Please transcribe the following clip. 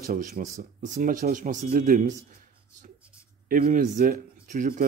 Çalışması. Isınma çalışması dediğimiz evimizde çocuklar.